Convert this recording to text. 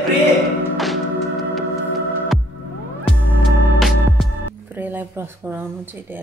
प्रेलाई brush गराउनु चाहिँ।